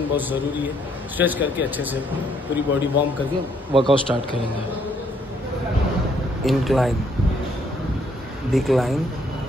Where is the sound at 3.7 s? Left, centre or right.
Centre.